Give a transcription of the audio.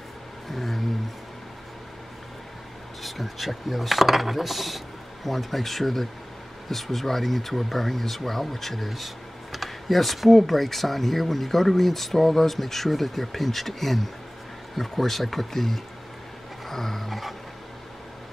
And just going to check the other side of this. I wanted to make sure that this was riding into a bearing as well, which it is. You have spool brakes on here. When you go to reinstall those, make sure that they're pinched in. And of course I put the